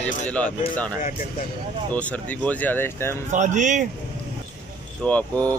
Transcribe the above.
ये मुझे लाजमी बताना है। तो सर्दी बहुत ज़्यादा है इस टाइम। तो आपको।